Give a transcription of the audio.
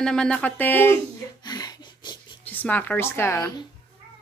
Naman ako, te. Chismakers ka.